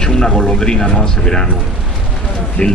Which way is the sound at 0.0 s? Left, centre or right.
Centre.